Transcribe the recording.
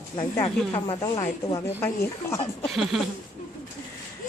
หลังจากที่ทำมาตั้งหลายตัวไม่ค่อยมีขอบ